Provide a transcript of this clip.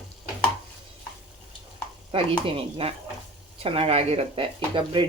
ತೆಗಿತೀನಿ ಇದನ್ನ, ಚೆನ್ನಾಗಾಗಿರುತ್ತೆ. ಈಗ ಬ್ರೆಡ್.